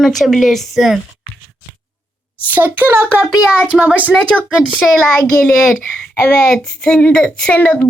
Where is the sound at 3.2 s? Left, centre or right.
Centre.